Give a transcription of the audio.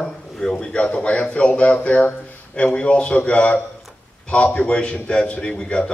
You know, we got the landfill out there, and we also got population density. We got the